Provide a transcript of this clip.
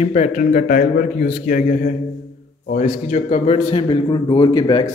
Pattern का tile work use किया गया है और इसकी जो कबर्ड्स हैं बिल्कुल डोर के बैक।